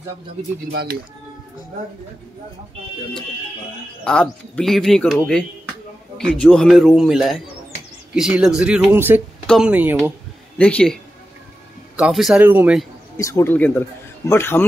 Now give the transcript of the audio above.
आप बिलीव नहीं करोगे कि जो हमें रूम मिला है किसी लग्जरी रूम से कम नहीं है वो। देखिए काफ़ी सारे रूम हैं इस होटल के अंदर, बट हम।